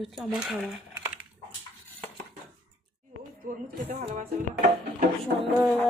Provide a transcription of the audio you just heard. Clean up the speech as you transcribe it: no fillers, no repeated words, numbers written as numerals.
হচ্ছে আমার খাবার। তরমুজ খেতে ভালোবাসে বলে। সুন্দর।